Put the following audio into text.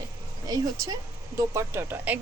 এই হচ্ছে দোপাট্টাটা।